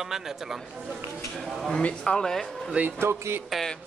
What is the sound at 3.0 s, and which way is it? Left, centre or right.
Speech, right.